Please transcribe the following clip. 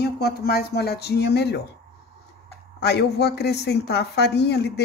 Quanto mais molhadinha, melhor. Aí, eu vou acrescentar a farinha ali.